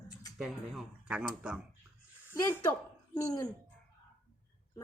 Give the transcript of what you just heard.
แกงอะไรห้อง จากน้องตอง เรียนจบมีเงิน